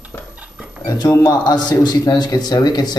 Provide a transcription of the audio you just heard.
ثم AC أس 2 اش كتساوي؟ كتساوي.